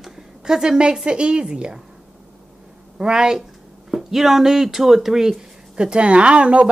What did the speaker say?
Because it makes it easier, right? You don't need 2 or 3 containers. I don't know.